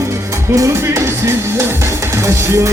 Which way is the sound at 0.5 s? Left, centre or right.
Right.